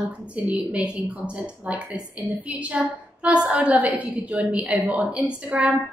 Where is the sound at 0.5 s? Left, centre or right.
Centre.